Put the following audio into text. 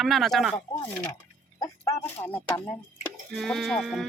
ำนั่นนะเจ้าเนาะ ปลาก้อนเนาะ ป้าไปขายแม่ตำนั่น คนชอบกัน